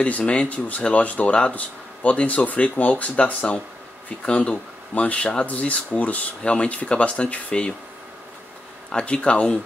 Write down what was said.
Infelizmente, os relógios dourados podem sofrer com a oxidação, ficando manchados e escuros. Realmente fica bastante feio. A dica 1.